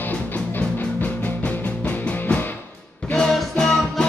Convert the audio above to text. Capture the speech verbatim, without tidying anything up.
Girls don't